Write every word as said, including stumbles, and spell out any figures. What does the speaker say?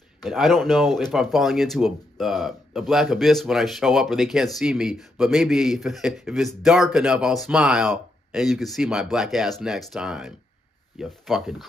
And I don't know if I'm falling into a, uh, a black abyss when I show up or they can't see me, but maybe if, if it's dark enough, I'll smile and you can see my black ass next time. You fucking